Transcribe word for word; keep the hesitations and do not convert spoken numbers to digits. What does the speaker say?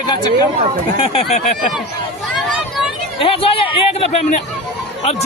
का चक्कर। एक दफे हमने अब।